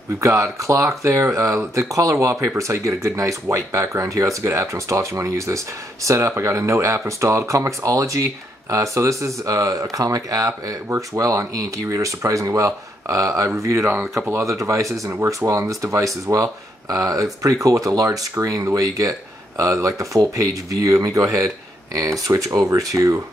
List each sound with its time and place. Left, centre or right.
0.2 s speech: right
18.4 s speech: right
22.3 s speech: right